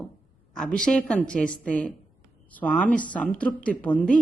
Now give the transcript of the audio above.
అభిషేకం చేస్తే స్వామి సంతృప్తి పొంది.